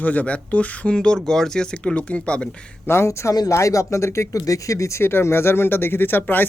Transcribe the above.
হয়ে যাবে। এত সুন্দর গর্জিয়াস একটু লুকিং পাবেন। না হচ্ছে আমি লাইভ আপনাদেরকে একটু দেখিয়ে দিচ্ছি, এটার মেজারমেন্টটা দেখিয়ে দিচ্ছি। আর প্রাইস।